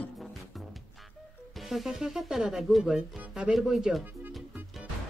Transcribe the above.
Jajajaja tarada Google, a ver voy yo.